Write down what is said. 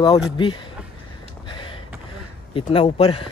बावजूद भी इतना ऊपर।